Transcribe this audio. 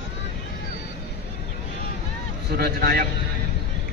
Suraj Nayak.